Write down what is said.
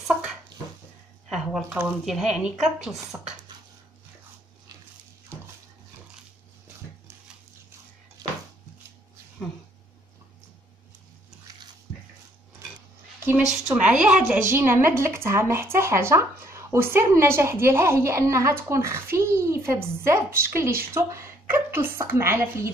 ها هو القوام ديالها، يعني كتلصق. كما شفتوا معايا هاد العجينة ما دلكتها ما حتى حاجة، وسر النجاح ديالها هي انها تكون خفيفة بزاف بشكل اللي شفتوا كتلصق معنا في اليد.